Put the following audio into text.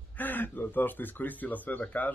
Zato što je iskoristila sve da kaže.